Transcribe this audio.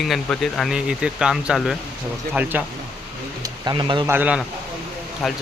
गणपती आहेत आणि इथे काम चालू आहे. हे बघ, खालच्या थांब ना, बाजूला ना खालच्या.